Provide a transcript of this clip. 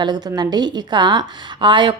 కలుగుతుందండి. ఇక ఆ యొక్క